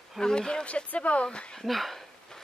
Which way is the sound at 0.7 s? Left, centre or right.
Left.